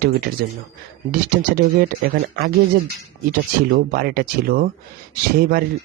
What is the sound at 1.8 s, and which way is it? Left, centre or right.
Speech, right.